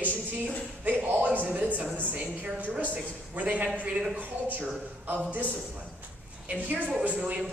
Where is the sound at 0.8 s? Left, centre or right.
Right.